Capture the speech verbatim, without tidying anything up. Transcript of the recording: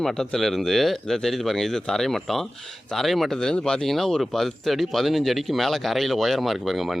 மட்டத்திலிருந்து இதை தெரியுது பாருங்கள், இது தரை மட்டம். தரை மட்டத்திலேருந்து பார்த்தீங்கன்னா ஒரு பத்து அடி பதினஞ்சு அடிக்கு மேலே கரையில் உயரமாக இருக்குது பாருங்கள் மண்.